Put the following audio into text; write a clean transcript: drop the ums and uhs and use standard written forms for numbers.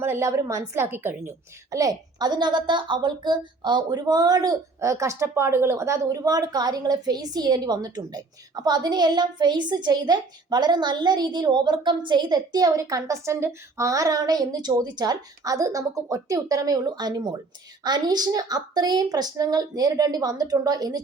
നമ്മളെല്ലാവരും മനസ്സിലാക്കി കഴിഞ്ഞു, അല്ലേ? അതിനകത്ത് അവൾക്ക് ഒരുപാട് കഷ്ടപ്പാടുകളും, അതായത് ഒരുപാട് കാര്യങ്ങളെ ഫേസ് ചെയ്യേണ്ടി വന്നിട്ടുണ്ട്. അപ്പോൾ അതിനെയെല്ലാം ഫേസ് ചെയ്ത് വളരെ നല്ല രീതിയിൽ ഓവർകം ചെയ്തെത്തിയ ഒരു കണ്ടസ്റ്റന്റ് ആരാണ് എന്ന് ചോദിച്ചാൽ അത് നമുക്ക് ഒറ്റ ഉത്തരമേ ഉള്ളൂ, അനുമോൾ. അനീഷിന് അത്രയും പ്രശ്നങ്ങൾ നേരിടേണ്ടി വന്നിട്ടുണ്ടോ എന്ന്.